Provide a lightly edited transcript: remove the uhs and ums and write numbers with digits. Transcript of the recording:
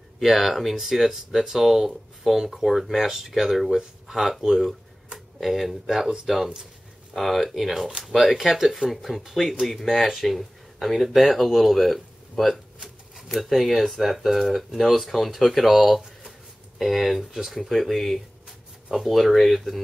Yeah, I mean, see, that's all foam cord mashed together with hot glue, and that was dumb. You know, but it kept it from completely mashing. I mean, it bent a little bit, but the thing is that the Nosecone took it all and just completely obliterated the